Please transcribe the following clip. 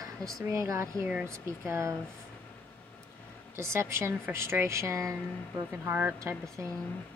Those three I got here speak of deception, frustration, broken heart type of thing.